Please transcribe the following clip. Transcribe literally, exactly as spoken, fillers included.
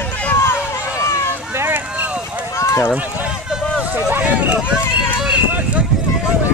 Barrett. Got him.